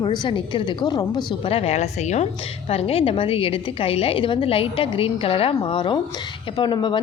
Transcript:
முழுசாக நிற்கிறதுக்கும் ரொம்ப சூப்பராக வேலை செய்யும். பாருங்கள், இந்த மாதிரி எடுத்து கையில் இது வந்து லைட்டாக க்ரீன் கலராக மாறும். இப்போ நம்ம வந்து.